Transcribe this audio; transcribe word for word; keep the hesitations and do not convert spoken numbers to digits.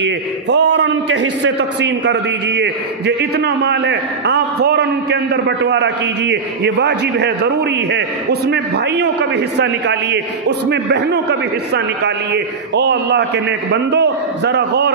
फौरन उनके हिस्से तकसीम कर दीजिए। ये इतना माल है, आप फौरन उनके अंदर बंटवारा कीजिए, ये वाजिब है, ज़रूरी है। उसमें भाइयों का भी हिस्सा निकालिए, उसमें बहनों का भी हिस्सा निकालिए। ओ अल्लाह के नेक बंदो, ज़रा गौर।